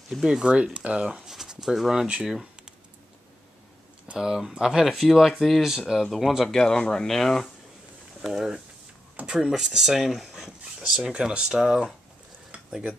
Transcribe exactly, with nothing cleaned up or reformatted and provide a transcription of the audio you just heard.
It'd be a great, uh, great running shoe. Um, I've had a few like these. Uh, the ones I've got on right now are pretty much the same, the same kind of style. They got